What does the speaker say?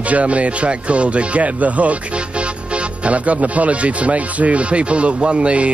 Germany, a track called Get the Hook. And I've got an apology to make to the people that won the